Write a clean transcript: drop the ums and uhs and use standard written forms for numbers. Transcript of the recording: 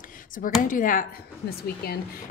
So we're gonna do that this weekend.